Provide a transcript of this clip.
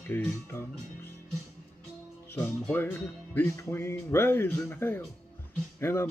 Tonks. Somewhere between raising hell and a